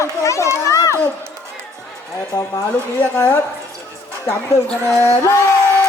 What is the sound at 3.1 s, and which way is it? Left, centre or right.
Speech, left.